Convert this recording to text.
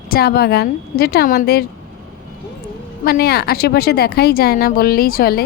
চা বাগান, যেটা আমাদের মানে আশেপাশে দেখাই যায় না বললেই চলে।